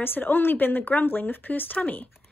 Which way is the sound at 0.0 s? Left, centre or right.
Left.